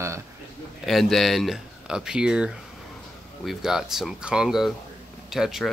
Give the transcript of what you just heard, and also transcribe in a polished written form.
And then up here, we've got some Congo Tetra.